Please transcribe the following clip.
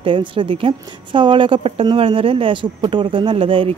പ്രത്യേകം ശ്രദ്ധിക്കാം. സവാളയൊക്കെ പെട്ടെന്ന് വഴന്നേരം ലേശം ഉപ്പിട്ട് കൊടുക്കുന്നത് നല്ലതായിരിക്കും.